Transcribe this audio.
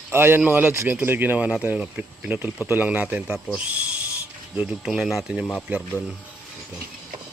Ayan mga lods, ganito lang yung ginawa natin. Ano, pinutol-putol lang natin tapos dudugtong na natin yung muffler doon. Ito.